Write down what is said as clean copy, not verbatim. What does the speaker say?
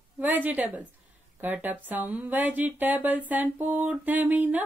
Vegetables. Cut up some vegetables and put them in a